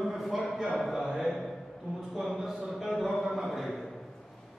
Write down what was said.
में फर्क क्या होता है, तो मुझको अंदर सर्कल ड्रॉ करना पड़ेगा।